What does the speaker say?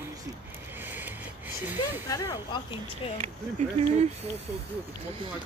She's getting better at walking too. So good. Walking like.